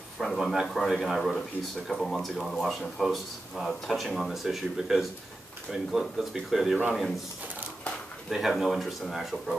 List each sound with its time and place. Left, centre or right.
0.2 s speech: centre
8.3 s speech: centre